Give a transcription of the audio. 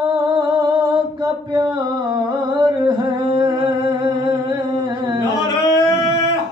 का प्यार है।